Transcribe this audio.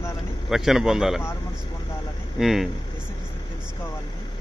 రక్షణ పొందాలని, మారు మనసు పొందాలని, యేసుక్రీస్తుని తెలుసుకోవాలని.